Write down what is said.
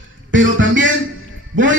Pero también voy